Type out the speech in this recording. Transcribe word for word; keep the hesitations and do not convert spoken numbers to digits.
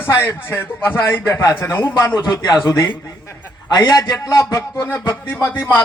સાહેબ છે તો પાછા અહીં બેઠા છે ને હું માનું છું ત્યાં સુધી અહીંયા જેટલા ભક્તોને ભક્તિમાંથી.